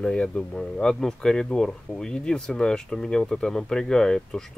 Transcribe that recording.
Я думаю. Одну в коридор. Единственное, что меня вот это напрягает, то что